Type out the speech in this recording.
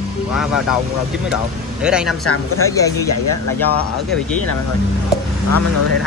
Và đầu 90 độ. Thì ở đây Nam xài một cái thế gian như vậy á, là do ở cái vị trí này nè mọi người. Đó, mọi người có thể.